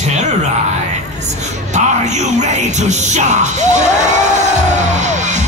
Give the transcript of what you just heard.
Terrorize! Are you ready to shock?